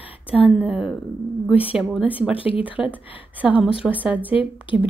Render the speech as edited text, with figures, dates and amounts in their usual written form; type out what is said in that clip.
ძალიან გვესიამოვნა სიმართლე გითხრათ, საღამოს 8 საათზე.